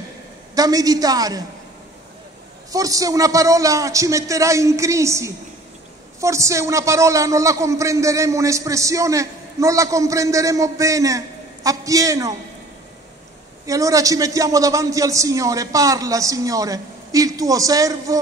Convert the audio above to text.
Da meditare. Forse una parola ci metterà in crisi, forse una parola non la comprenderemo, un'espressione non la comprenderemo bene, appieno. E allora ci mettiamo davanti al Signore. Parla, Signore, il tuo servo.